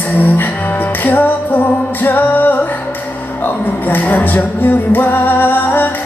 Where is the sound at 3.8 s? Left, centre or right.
Left.